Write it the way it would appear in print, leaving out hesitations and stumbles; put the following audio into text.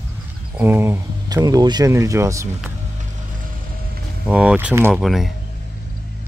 청도 오션힐즈 왔습니다. 처음 와보네.